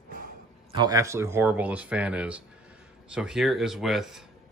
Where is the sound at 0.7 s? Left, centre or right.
Centre.